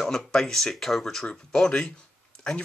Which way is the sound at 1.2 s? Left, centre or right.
Centre.